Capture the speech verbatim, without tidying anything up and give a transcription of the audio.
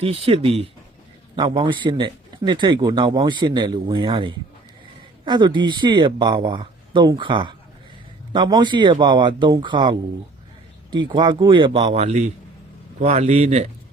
ဒီရှစ်ဒီနောက်ပေါင်းရှစ်နဲ့နှစ်ထိပ်ကိုနောက်ပေါင်းရှစ်နဲ့လို့ဝင်ရတယ်အဲ့ဆိုဒီရှစ်ရဲ့ပါဝါသုံးခါနောက်ပေါင်းရှစ်ရဲ့ပါဝါသုံးခါကိုဒီခွာကိုရဲ့ပါဝါလေးခွာလေးနဲ့။